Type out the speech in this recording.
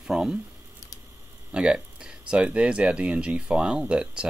From. Okay, so there's our DNG file that